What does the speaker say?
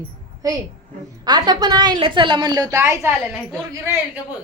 होय. आता पण आईला चला म्हणलं होतं, आईच आलं नाही तर. पोरगी राहील का बघ.